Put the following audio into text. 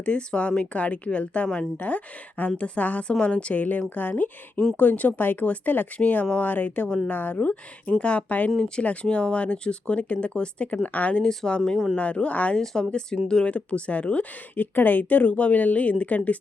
స్వామి కాడికి వెళ్తామంట. అంత సాహసం మనం చేయలేం కానీ ఇంకొంచెం పైకి వస్తే లక్ష్మీ అమ్మవారు అయితే ఉన్నారు. ఇంకా ఆ పైన నుంచి లక్ష్మీ అమ్మవారిని చూసుకొని కిందకు వస్తే ఇక్కడ ఆంజనేయ స్వామి ఉన్నారు. ఆంజనేయ స్వామికి సింధూరం అయితే పూసారు. ఇక్కడైతే రూప బిళ్ళలు ఎందుకంటే.